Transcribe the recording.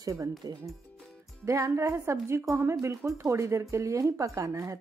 अच्छे बनते हैं। ध्यान रहे सब्जी को हमें बिल्कुल थोड़ी देर के लिए ही पकाना है।